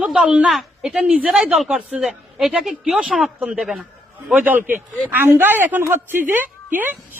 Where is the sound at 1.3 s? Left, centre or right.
Centre.